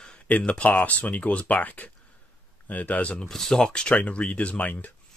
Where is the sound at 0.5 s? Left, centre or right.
Left.